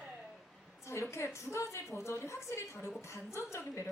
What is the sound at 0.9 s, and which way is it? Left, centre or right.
A woman's voice, left.